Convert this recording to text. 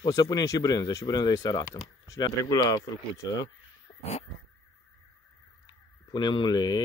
O să punem și brânză, și brânza e sărată. Și le-am trecut la furcuță. Punem ulei.